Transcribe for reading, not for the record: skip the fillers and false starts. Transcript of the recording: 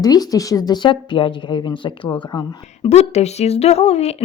265 гривень за кілограм. Будьте всі здорові!